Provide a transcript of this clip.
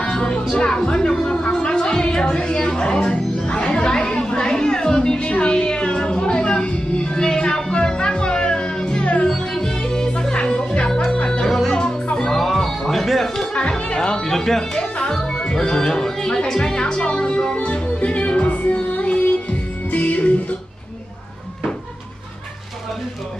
Làm ở trong pharmacy á, lấy đi ngày nào bác Thành cũng gặp hết mà tự con không. Une bière. Une autre bière. Ouais, je veux bien. Mà thầy ba nhỏ con.